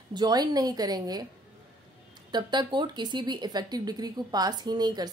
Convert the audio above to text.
Join नहीं करेंगे, तब तक कोर्ट किसी भी इफेक्टिव डिक्री को पास ही नहीं कर।